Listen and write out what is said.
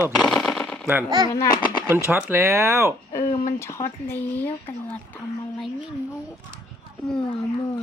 นั่น เออน่ะ มันช็อตแล้ว เออ มันช็อตแล้วกันละทำอะไรไม่รู้ มัวมัว